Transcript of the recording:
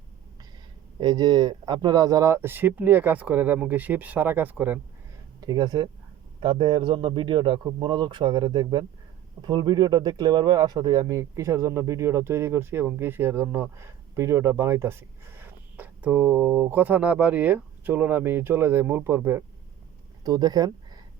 এই যে আপনারা যারা শিপ নিয়ে কাজ করেন এমনকি শিপ সারা কাজ করেন, ঠিক আছে, তাদের জন্য ভিডিওটা খুব মনোযোগ সহকারে দেখবেন। ফুল ভিডিওটা দেখলে পারবে আসলে আমি কিসের জন্য ভিডিওটা তৈরি করছি এবং কিসের জন্য ভিডিওটা বানাইতাছি। তো কথা না বাড়িয়ে চলুন আমি চলে যাই মূল পর্বে। তো দেখেন।